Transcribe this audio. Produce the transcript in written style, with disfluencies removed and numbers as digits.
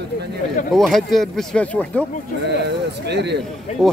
هو هاد البسباس وحده؟ 70 ريال.